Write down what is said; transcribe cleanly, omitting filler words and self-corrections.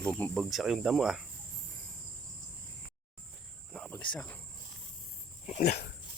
Bumabagsak yung damo ah. Nakabagsak.